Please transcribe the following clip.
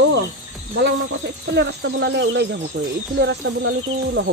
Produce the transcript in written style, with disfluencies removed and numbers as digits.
অ' বালাং মা কৈছে, এইফালে ৰাস্তা বনালে ওলাই যাব কয়, এইফালে ৰাস্তা বনালেতো নহ'ব।